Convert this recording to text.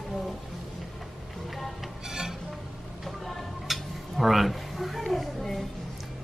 All right.